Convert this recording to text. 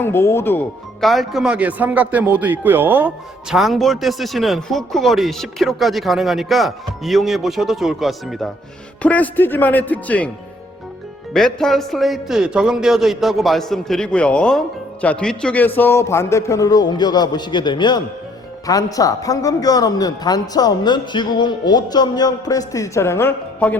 모두 깔끔하게 삼각대 모두 있고요. 장 볼 때 쓰시는 후크걸이 10km까지 가능하니까 이용해 보셔도 좋을 것 같습니다. 프레스티지만의 특징, 메탈 슬레이트 적용되어져 있다고 말씀드리고요. 자, 뒤쪽에서 반대편으로 옮겨가 보시게 되면 단차, 판금 교환 없는 단차 없는 G90 5.0 프레스티지 차량을 확인.